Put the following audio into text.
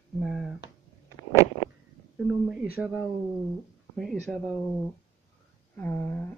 Na ano, may isa raw.